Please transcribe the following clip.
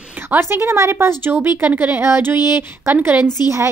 और सेकंड हमारे पास जो भी जो ये कंकरेंसी है।